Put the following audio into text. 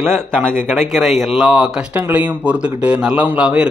தனக்கு கிடைக்கிற எல்லா கஷ்டங்களையும் பொறுத்துக்கிட்டு நல்லவங்களாவே.